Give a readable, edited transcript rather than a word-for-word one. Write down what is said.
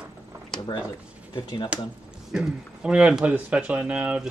So Brad's at 15 up then. I'm going to go ahead and play this fetch land now. Just.